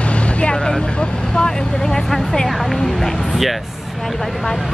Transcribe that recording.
Dia akan jumpa spot untuk tengok sunset yang paling best. Yes. Yang ada batu-batu.